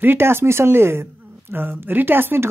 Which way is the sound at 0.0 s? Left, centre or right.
Right.